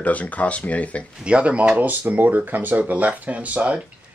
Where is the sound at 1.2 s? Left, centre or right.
Right.